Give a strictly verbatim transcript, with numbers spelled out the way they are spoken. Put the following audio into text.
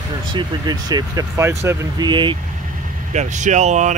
They're in super good shape. It's got the five seven V eight, got a shell on